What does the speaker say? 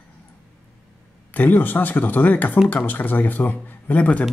Τελείως άσχετο αυτό, δεν είναι καθόλου καλό σκρατσάκι αυτό. Βλέπετε.